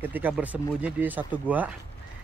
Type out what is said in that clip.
Ketika bersembunyi di satu gua.